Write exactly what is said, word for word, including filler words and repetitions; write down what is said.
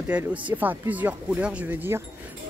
Aussi, enfin plusieurs couleurs, je veux dire.